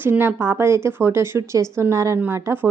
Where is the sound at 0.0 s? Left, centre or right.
Right.